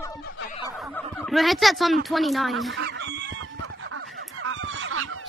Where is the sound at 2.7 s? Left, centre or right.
Right.